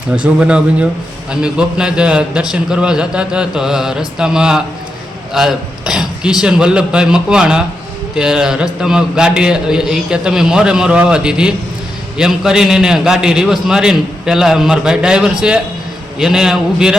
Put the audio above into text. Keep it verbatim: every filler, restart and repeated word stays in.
હા, શું બનાવ બન્યો? અમે ગોપનાથ દર્શન કરવા જતા હતા તો રસ્તામાં આ કિશન વલ્લભભાઈ મકવાણા તે રસ્તામાં ગાડી એ કે તમે મોરે મોરો આવવા દીધી એમ કરીને એને ગાડી રિવર્સ મારીને પહેલાં મારા ભાઈ ડ્રાઈવર છે એને ઊભી.